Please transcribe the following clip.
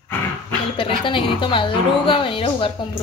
El perrito negrito madruga a venir a jugar con Bruno.